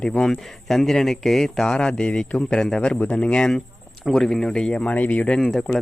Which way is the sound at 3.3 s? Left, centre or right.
Left.